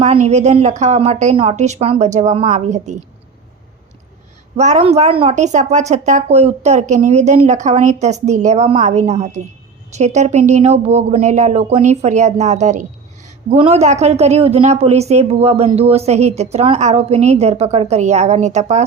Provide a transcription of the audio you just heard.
નિવેદન લખાવવા માટે નોટિસ પણ બજાવવામાં આવી હતી. વારંવાર નોટિસ આપવા છતાં કોઈ ઉત્તર કે નિવેદન લખાવવાની તસદી લેવામાં આવી ન હતી. છેતરપિંડીનો ભોગ બનેલા લોકોની ફરિયાદના આધારે ગુનો દાખલ કરી ઉધના પોલીસે ભુવા બંધુઓ સહિત ત્રણ આરોપીઓની ધરપકડ કરી આગળની તપાસ.